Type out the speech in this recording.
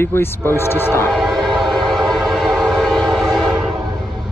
Vehicle is supposed to stop.